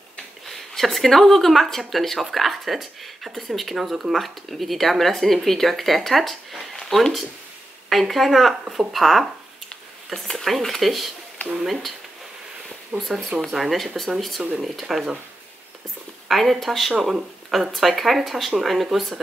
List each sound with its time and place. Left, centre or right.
0.5 s speech: centre
12.9 s speech: right
13.4 s speech: centre
16.3 s speech: centre